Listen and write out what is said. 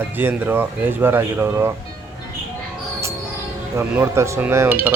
ಅಜ್ಜಿಯಂದರು, age bar ಆಗಿರೋರು. ನೋಡಿದ ತಕ್ಷಣ ಒಂಥರ.